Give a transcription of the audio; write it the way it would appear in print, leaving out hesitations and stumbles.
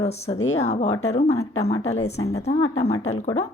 వస్తుంది. ఆ వాటరు మనకు టమాటాలు వేసాం కదా, ఆ టమాటాలు కూడా.